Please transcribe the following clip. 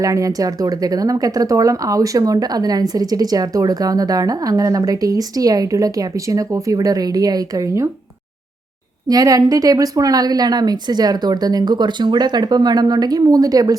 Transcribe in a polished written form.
ഞാൻ ചേർത്ത് കൊടുത്തേക്കുന്നത്. നമുക്ക് എത്രത്തോളം ആവശ്യമുണ്ട് അതിനനുസരിച്ചിട്ട് ചേർത്ത് കൊടുക്കാവുന്നതാണ്. അങ്ങനെ നമ്മുടെ ടേസ്റ്റി ആയിട്ടുള്ള ക്യാപ്പിച്ചിനോ കോഫി ഇവിടെ റെഡി ആയി കഴിഞ്ഞു. ഞാൻ 2 ടേബിൾ സ്പൂൺ അളവിലാണ് ആ മിക്സ് ചേർത്ത് കൊടുത്തത്. നിങ്ങൾക്ക് കുറച്ചും കൂടെ കടുപ്പം വേണമെന്നുണ്ടെങ്കിൽ 3 ടേബിൾ